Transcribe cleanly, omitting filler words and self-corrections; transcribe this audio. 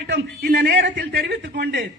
இந்த நேரத்தில் தெரிவித்துக் கொண்டு.